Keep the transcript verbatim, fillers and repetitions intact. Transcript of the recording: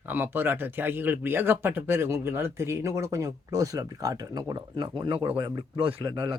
ஆமாம், போராட்ட தியாகிகள் இப்படி ஏகப்பட்ட பேர் உங்களுக்கு நல்லா தெரியும். இன்னும் கூட கொஞ்சம் க்ளோஸில் அப்படி காட்டுறேன். இன்னும் கூட இன்னும் இன்னும் கூட கொஞ்சம் அப்படி க்ளோஸில் நல்லா.